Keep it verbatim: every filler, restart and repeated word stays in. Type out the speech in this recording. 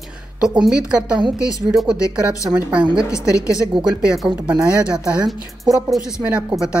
तो उम्मीद करता हूं कि इस वीडियो को देखकर आप समझ पाए होंगे किस तरीके से गूगल पे अकाउंट बनाया जाता है। पूरा प्रोसेस मैंने आपको बताया।